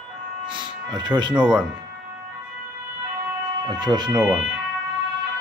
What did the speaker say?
I trust no one. I trust no one.